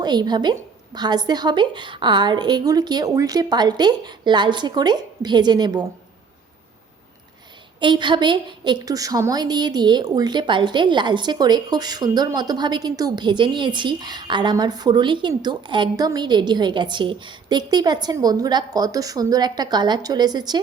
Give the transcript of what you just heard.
এইভাবে ভাজতে হবে আর এগুলিকে উল্টে পাল্টে লালচে করে ভেজে নেব। এইভাবে একটু সময় দিয়ে দিয়ে উল্টে পাল্টে লালচে করে খুব সুন্দর মতোভাবে কিন্তু ভেজে নিয়েছি। আর আমার ফুরুলি কিন্তু একদমই রেডি হয়ে গেছে। দেখতেই পাচ্ছেন বন্ধুরা, কত সুন্দর একটা কালার চলে এসেছে।